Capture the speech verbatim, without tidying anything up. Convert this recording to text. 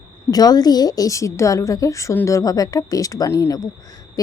জল দিয়ে এই সিদ্ধ আলুটাকে সুন্দরভাবে একটা পেস্ট বানিয়ে নেব।